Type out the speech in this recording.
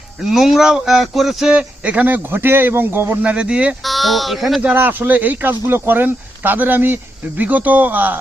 নোংরা করেছে এখানে ঘটে এবং গোবর নাড়ে দিয়ে। তো এখানে যারা আসলে এই কাজগুলো করেন তাদের আমি বিগত